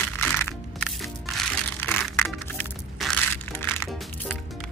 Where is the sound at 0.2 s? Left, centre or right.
Centre.